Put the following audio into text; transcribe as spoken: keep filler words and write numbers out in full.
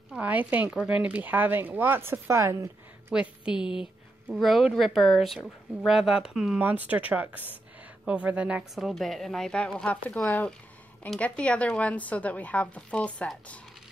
I think we're going to be having lots of fun with the Road Rippers Revvup Monster Trucks over the next little bit, and I bet we'll have to go out and get the other ones so that we have the full set.